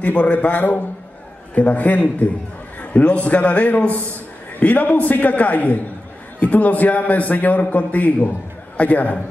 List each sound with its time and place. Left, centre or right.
0.0 s a man's voice: left